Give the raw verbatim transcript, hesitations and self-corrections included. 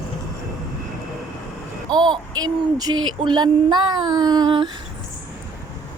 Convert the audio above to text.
O M G, ulan na!